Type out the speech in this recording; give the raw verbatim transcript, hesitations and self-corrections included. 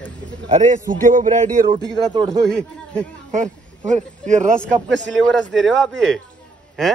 अरे सूखे हुए ब्रेड ये रोटी की तरह तोड़ दो ये। और, और ये रस कब के सिले हुए रस दे रहे हो आप ये? हैं?